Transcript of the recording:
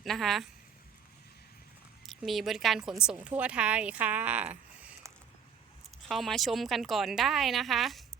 นะคะ มีบริการขนส่งทั่วไทยค่ะ เข้ามาชมกันก่อนได้นะคะ